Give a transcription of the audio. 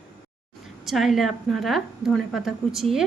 চাইলে আপনারা ধনেপাতা কুচিয়ে।